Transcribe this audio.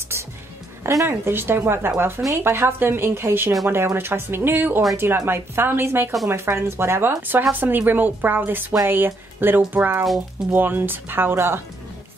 I don't know, they just don't work that well for me. I have them in case, you know, one day I want to try something new, or I do like my family's makeup or my friends, whatever. So I have some of the Rimmel Brow This Way little brow wand powder.